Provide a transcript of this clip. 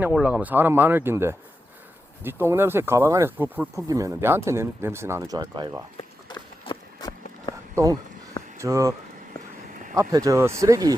올라가면 사람 많을 낀데 니 똥 냄새 가방 안에서 풍기면 내한테 냄새 나는 줄 알까 이가. 똥 저 앞에 저 쓰레기.